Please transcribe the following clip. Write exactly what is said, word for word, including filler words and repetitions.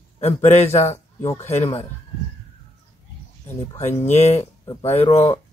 Empresa yokhene mare eniphwanye epairo.